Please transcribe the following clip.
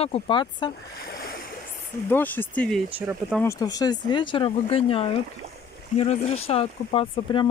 Купаться до 6 вечера, потому что в 6 вечера выгоняют, не разрешают купаться прямо.